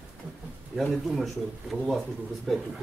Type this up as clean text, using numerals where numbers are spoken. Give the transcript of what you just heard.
Я не думаю, що голова Служби безпеки.